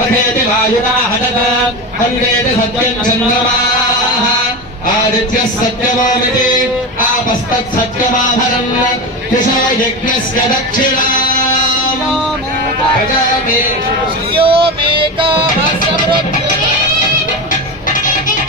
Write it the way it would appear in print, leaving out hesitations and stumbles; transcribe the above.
వాయునా హతత హందేతి సత్యం చంద్రమాః ఆదిత్యః సత్యమోమితి ఆపస్తత్సత్యమాభరన్ దిశో యజ్ఞస్య దక్షిణాం ప్రజామే. శ్రియో మే కామ సమృద్ధి.